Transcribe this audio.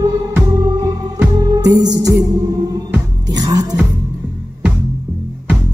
Deze gin, die gaat erin.